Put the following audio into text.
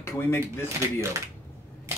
Can we make this video?